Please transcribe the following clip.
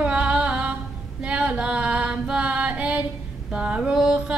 לעולם ועד. ברוך.